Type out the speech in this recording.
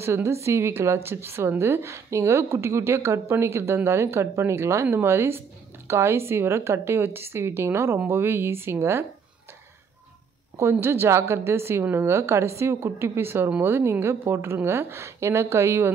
வந்து சீவிக்கலாம். சிப்ஸ் வந்து நீங்கள் குட்டி குட்டியாக கட் பண்ணிக்கிறதா இருந்தாலும் கட் பண்ணிக்கலாம். இந்த மாதிரி காய் சீவுற கட்டையை வச்சு சீவிட்டிங்கன்னா ரொம்பவே ஈஸிங்க. கொஞ்சம் ஜாக்கிரதையாக சீவணுங்க. கடைசி குட்டி பீஸ் வரும்போது நீங்கள் போட்டுருங்க. ஏன்னா கை வந்து.